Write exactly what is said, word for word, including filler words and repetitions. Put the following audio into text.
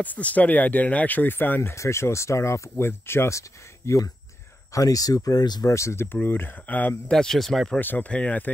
That's the study I did, and I actually found officials start off with just your honey supers versus the brood. Um, that's just my personal opinion. I think.